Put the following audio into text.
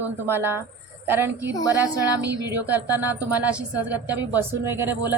तुम्हाला, कारण की बऱ्याच वेळा मी व्हिडिओ करताना तुम्हाला अशी सहजगत्या मी बसून वगैरे बोलत.